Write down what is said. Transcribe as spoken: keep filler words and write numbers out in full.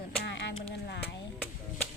อ้ายอ้ายหมดเงินหลาย.